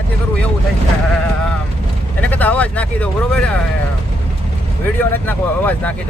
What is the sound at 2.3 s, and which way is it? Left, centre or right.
Speech, centre.